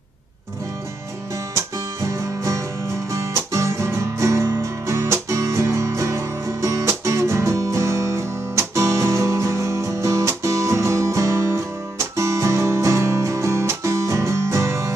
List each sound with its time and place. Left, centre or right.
1.5 s music: right